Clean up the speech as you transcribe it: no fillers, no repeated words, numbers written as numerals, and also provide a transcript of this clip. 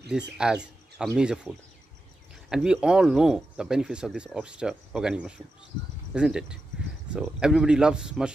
This as a major food. And we all know the benefits of this oyster organic mushrooms, isn't it? So everybody loves.